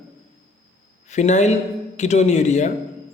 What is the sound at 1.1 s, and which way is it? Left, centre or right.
A man's voice, left.